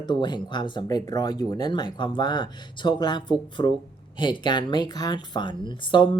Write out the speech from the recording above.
ตูแห่งความสำเร็จรออยู่นั่นหมายความว่าโชคลาภฟลุกฟลุกเหตุการณ์ไม่คาดฝันส้ม